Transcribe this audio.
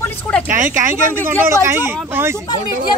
କାହିଁକି ଏମିତି ଗଣ୍ଡଗୋଳ କାହିଁକି, କଣ ହେଇଛି?